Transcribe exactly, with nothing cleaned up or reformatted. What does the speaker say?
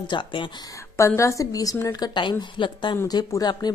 जाते हैं। पंद्रह से बीस मिनट का टाइम लगता है मुझे पूरा अपने।